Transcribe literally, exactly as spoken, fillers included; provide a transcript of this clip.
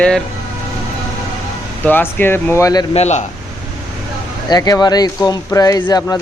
তো আজকে মোবাইলের মেলা, একেবারেই কম প্রাইসে আপনাদের।